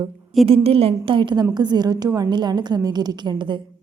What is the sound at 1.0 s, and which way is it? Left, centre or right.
Speech, right.